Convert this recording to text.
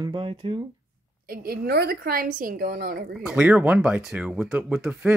1x2? Ignore the crime scene going on over here. Clear 1x2 with the fish.